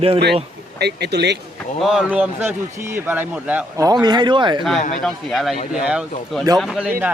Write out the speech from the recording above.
เดินไปดู ไอตัวเล็ก ก็รวมเสื้อชูชีพอะไรหมดแล้ว อ๋อมีให้ด้วย ใช่ไม่ต้องเสียอะไรอีกแล้วส่วน เดี๋ยว น้ำก็เล่นได้